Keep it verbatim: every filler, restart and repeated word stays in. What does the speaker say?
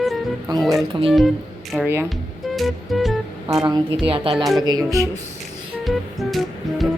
Pang welcoming area. Parang dito yata lalagay yung shoes.